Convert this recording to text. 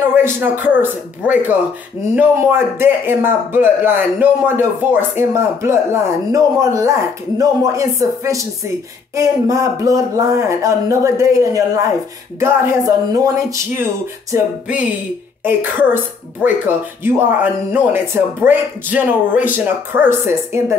Generational curse breaker. No more debt in my bloodline. No more divorce in my bloodline. No more lack. No more insufficiency in my bloodline. Another day in your life, God has anointed you to be a curse breaker. You are anointed to break generational curses in the